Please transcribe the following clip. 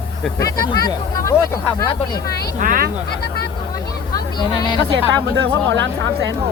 ถ้าเจ้าภาพถูกรางวัล โอ้เจ้าภาพเหมือนตัวนี้ ไหม ฮะ ถ้าเจ้าภาพถูกรางวัลที่หนึ่งเข้าฟรีไหม ก็เสียตังค์เหมือนเดิมเพราะหมอลำ360,000